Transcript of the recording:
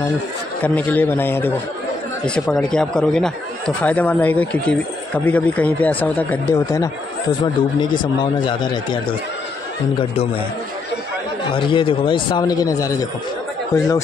करने के लिए बनाए हैं। देखो इसे पकड़ के आप करोगे ना तो फ़ायदेमंद रहेगा, क्योंकि कभी कभी कहीं पे ऐसा होता है गड्ढे होते हैं ना, तो उसमें डूबने की संभावना ज़्यादा रहती है दोस्त उन गड्ढों में। और ये देखो भाई सामने के नज़ारे देखो, कुछ लोग।